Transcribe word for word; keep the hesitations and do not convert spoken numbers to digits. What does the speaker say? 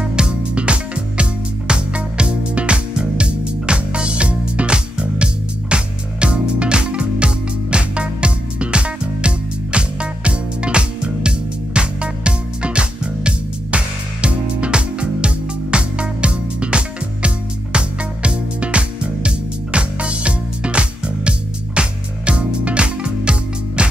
(no speech)